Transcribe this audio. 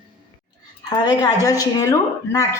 હવે ગાજર છીણેલું નાખી.